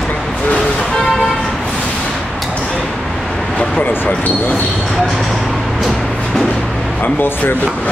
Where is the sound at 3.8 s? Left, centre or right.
Left.